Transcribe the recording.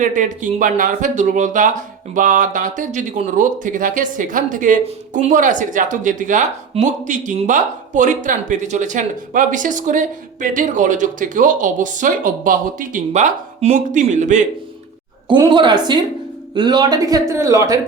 Related কিংবা নার্ভের দুর্বলতা বা দাঁতের যদি কোনো রোগ থেকে থাকে, সেখান থেকে কুম্ভ রাশির জাতক জাতিকা মুক্তি কিংবা পরিত্রাণ পেতে চলেছেন, বা বিশেষ করে পেটের গোলযোগ থেকেও অবশ্যই অব্যাহতি কিংবা মুক্তি মিলবে। কুম্ভ রাশির লটারি ক্ষেত্রে লটারি।